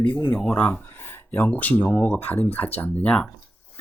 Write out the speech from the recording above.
미국 영어랑 영국식 영어가 발음이 같지 않느냐?